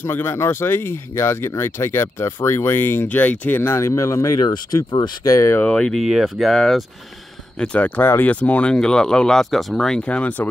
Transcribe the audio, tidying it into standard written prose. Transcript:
Smoky Mountain RC. Guys, getting ready to take up the Freewing J10 90mm super scale ADF, guys. It's a cloudy this morning, got a lot low lights, got some rain coming, so we're